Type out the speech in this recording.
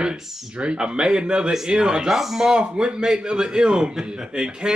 Drake. I made another M. I dropped him off, went and made another M, and came.